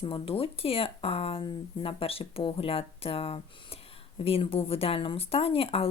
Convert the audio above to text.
Дуті. На перший погляд, він був в ідеальному стані, але